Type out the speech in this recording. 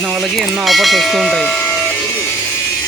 వాళ్ళకి ఎన్నో ఆఫర్స్ వస్తూ ఉంటాయి.